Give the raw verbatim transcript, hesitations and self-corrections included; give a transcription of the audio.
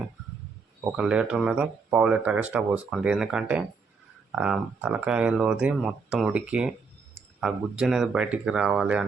ఒక లీటర్ మీద పావు లీటర్ ఎక్స్ట్రా పోసుకోండి. ఎందుకంటే తలకాయలోది మొత్తం ఉడికి ఆ గుజ్జు అనేది బయటికి రావాలి.